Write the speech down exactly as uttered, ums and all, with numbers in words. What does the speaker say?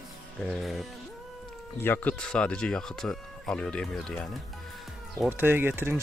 E, yakıt sadece yakıtı alıyordu, emiyordu yani. Ortaya getirince.